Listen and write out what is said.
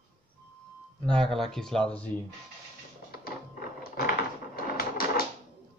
Nagellakjes laten zien.